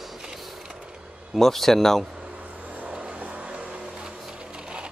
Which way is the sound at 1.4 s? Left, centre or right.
Centre.